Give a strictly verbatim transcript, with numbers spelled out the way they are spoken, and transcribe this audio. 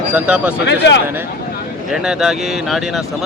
ಸಂತಾಪ ಸೂಚಿಸುತ್ತೇನೆ. ಎರಡನೇದಾಗಿ ನಾಡಿನ ಸಮಸ್ತ.